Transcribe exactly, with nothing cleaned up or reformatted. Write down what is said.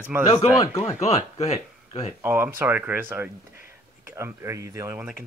It's Mother's Day. No, go on, go on, go on. Go ahead. Go ahead. Oh, I'm sorry, Chris. Are, um, are you the only one that can